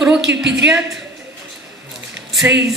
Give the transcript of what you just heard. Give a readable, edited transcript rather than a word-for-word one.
Років підряд цей